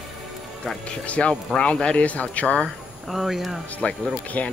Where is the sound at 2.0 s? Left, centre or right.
Left.